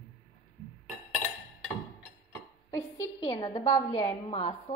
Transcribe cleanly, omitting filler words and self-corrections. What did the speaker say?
Постепенно добавляем масло.